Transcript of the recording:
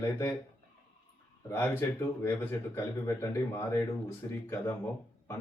అయితే రావి చెట్టు, వేప చెట్టు కలిపి పెట్టండి. మారేడు, ఉసిరి, కదంబం.